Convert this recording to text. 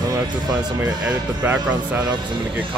I'm gonna have to find somebody to edit the background sound out because I'm gonna get